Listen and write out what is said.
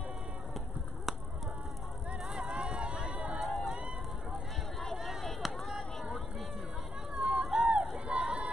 4-3-2.